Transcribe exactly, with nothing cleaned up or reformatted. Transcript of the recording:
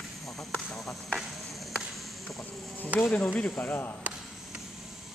分かった分かった。とか、地上で伸びるから。